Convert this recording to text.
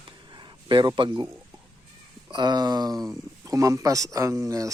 Pero pag humampas ang